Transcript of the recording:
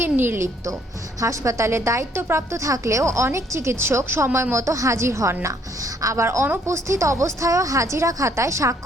নির্লিপ্ত। হাসপাতালে দায়িত্বপ্রাপ্ত থাকলেও অনেক চিকিৎসক সময় মতো হাজির হন না। আবার অনুপস্থিত অবস্থায়ও হাজিরা খাতায় স্বাক্ষর।